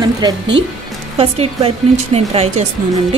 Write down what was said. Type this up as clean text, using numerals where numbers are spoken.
థ్రెడ్ని ఫస్ట్ ఇటు వైపు నుంచి నేను ట్రై చేస్తున్నానండి.